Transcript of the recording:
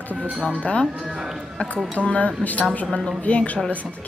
To wygląda. A kołtuny myślałam, że będą większe, ale są takie.